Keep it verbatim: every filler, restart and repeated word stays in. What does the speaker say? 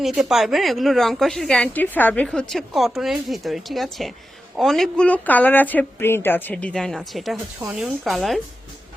নিতে পারবেন। এগুলো রংকসের গ্যারান্টি, ফ্যাব্রিক হচ্ছে কটনের ভিতরে, ঠিক আছে? অনেকগুলো কালার আছে, প্রিন্ট আছে, ডিজাইন আছে। এটা হচ্ছে অনিয়ন কালার।